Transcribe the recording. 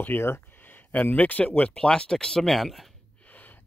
Here and mix it with plastic cement.